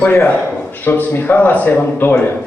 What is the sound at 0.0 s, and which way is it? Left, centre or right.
A man's voice, left.